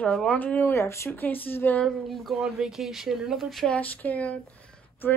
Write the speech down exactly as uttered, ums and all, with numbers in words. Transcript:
Our laundry room, we have suitcases there when we go on vacation, another trash can.